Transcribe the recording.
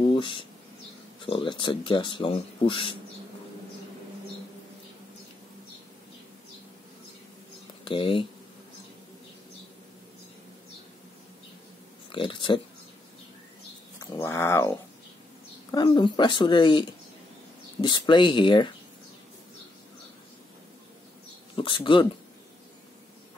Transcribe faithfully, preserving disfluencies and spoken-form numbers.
Push. So let's adjust long push. Okay. Okay, that's it. Wow, I'm impressed with the display here. Looks good.